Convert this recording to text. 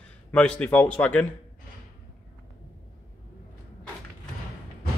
Mostly Volkswagen.